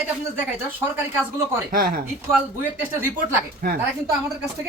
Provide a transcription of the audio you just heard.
এটা আপনাদের দেখাই, যারা সরকারি কাজগুলো করে, হ্যাঁ, হ্যাঁ। ইকুয়াল বুয়েট টেস্টের রিপোর্ট লাগে, তারা কিন্তু আমাদের কাছ থেকে।